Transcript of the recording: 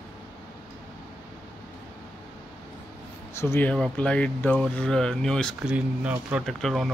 So we have applied our new screen protector on